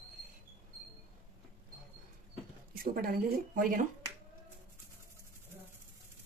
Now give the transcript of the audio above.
इसके ऊपर डालेंगे ये ऑरिगेनो।